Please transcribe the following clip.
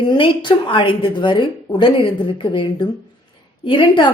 முன்னேற்றம் அடைந்தது வரை உடனிருந்திருக்க வேண்டும். இரண்டாவது.